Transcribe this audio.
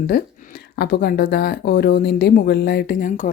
അപ്പോൾ കണ്ടോ, ദാ ഓരോന്നിന്റെ മുകളിലായിട്ട് ഞാൻ